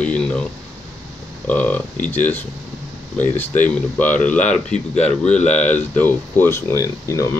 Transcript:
You know, he just made a statement about it. A lot of people got to realize, though, of course, when, you know,